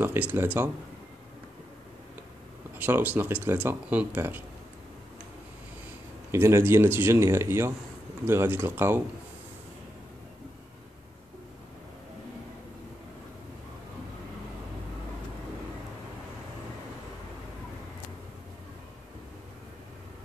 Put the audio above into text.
ناقص 3، 10 أس ناقص 3 أمبير. إذن هذه هي النتيجة النهائية اللي غادي تلقاو.